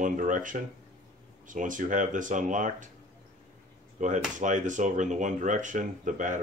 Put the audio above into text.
One direction. So once you have this unlocked, go ahead and slide this over in the one direction. The battery.